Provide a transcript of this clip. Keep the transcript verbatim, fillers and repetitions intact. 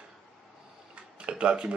A documentary.